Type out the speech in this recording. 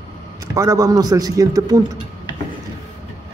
Ahora vámonos al siguiente punto.